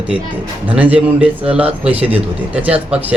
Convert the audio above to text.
ते धनंजय मुंडेलाच पैसे देत होते, त्याच्याच पक्षात.